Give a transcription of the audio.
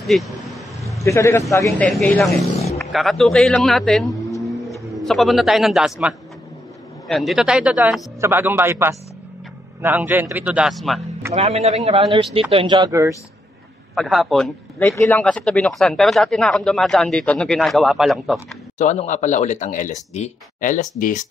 Usually kasi laging 10K lang eh. Kaka 2K lang natin. So papunta tayo ng Dasma. Yan, dito tayo dadaan sa bagong bypass ng Gentry to Dasma. Marami na ring runners dito and joggers paghapon. Lately lang kasi ito binuksan. Pero dati na akong dumadaan dito nung ginagawa pa lang to. So ano nga pala ulit ang LSD? LSD.